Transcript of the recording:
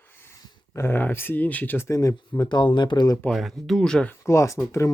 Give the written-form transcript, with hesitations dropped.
Всі інші частини метал не прилипає. Дуже класно тримає.